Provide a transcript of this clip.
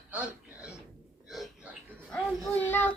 Herkes gözyaşı Bunlar.